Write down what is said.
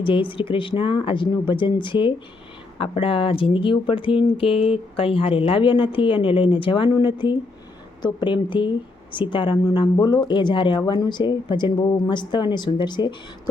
જય શ્રી કૃષ્ણ. આજનું ભજન છે આપણા જિંદગી ઉપરથી કે કંઈ હારે લાવ્યા નથી અને લઈને જવાનું નથી, તો પ્રેમથી સીતારામનું નામ બોલો, એ જ હારે આવવાનું છે. ભજન બહુ મસ્ત અને સુંદર છે. તો.